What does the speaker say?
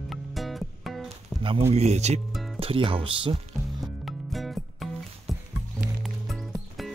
나무 위의 집, 트리하우스.